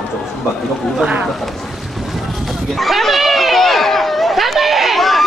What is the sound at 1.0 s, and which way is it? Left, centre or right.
Speech, right.